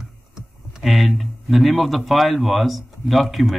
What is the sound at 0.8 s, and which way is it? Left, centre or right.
Speech, centre.